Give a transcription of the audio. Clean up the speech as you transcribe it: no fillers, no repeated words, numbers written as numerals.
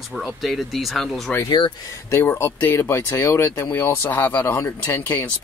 Were updated, these handles right here, they were updated by Toyota. Then we also have at 110k.